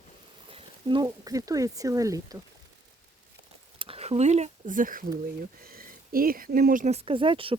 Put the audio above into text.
Ну, квітує ціле літо. Хвиля за хвилею. І не можна сказати, що